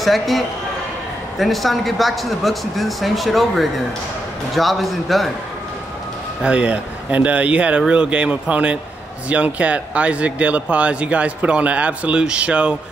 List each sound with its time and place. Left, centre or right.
0.0 s speech: centre
1.4 s speech: centre
6.4 s speech: centre